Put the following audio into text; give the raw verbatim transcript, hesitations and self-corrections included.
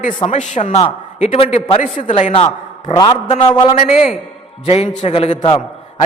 సమస్య ఉన్నా, ఎటువంటి పరిస్థితులైనా ప్రార్థన వలననే జయించగలుగుతాం.